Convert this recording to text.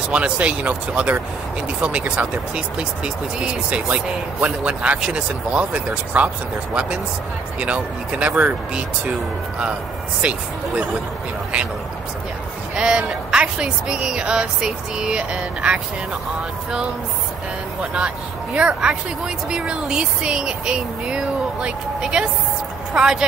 Want to say, you know, to other indie filmmakers out there, please, please, please, please, please be safe. Like when action is involved and there's props and there's weapons, you know, you can never be too safe with you know, handling them. So. Yeah. And actually, speaking of safety and action on films and whatnot, we are actually going to be releasing a new, like, I guess, project.